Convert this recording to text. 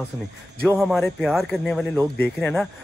सुने, जो हमारे प्यार करने वाले लोग देख रहे हैं ना।